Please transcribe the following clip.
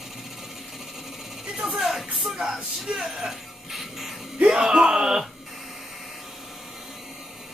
いたぜ、クソが死ね。あ。